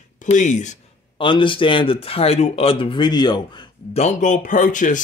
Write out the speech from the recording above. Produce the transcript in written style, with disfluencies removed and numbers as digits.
Please understand the title of the video. Don't go purchase.